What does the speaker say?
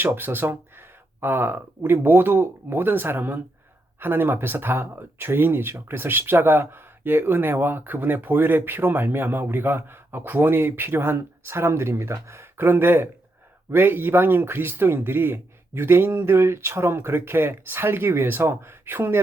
없어서 우리 모든 사람은 하나님 앞에서 다 죄인이죠. 그래서 십자가의 은혜와 그분의 보혈의 피로 말미암아 우리가 구원이 필요한 사람들입니다. 그런데 왜 이방인 그리스도인들이 유대인들처럼 그렇게 살기 위해서 흉내